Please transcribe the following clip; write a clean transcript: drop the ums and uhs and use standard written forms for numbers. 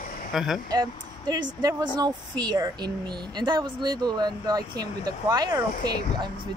There was no fear in me, and I was little, and I came with the choir. Okay, I was with.